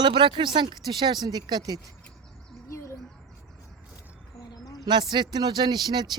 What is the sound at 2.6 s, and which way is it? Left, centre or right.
Bird, left.